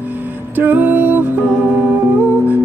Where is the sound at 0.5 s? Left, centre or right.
Right.